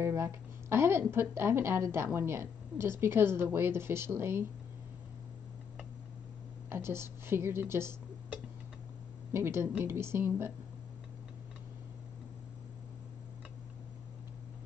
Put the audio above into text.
Back. I haven't added that one yet, just because of the way the fish lay. I just figured it just maybe didn't need to be seen, but.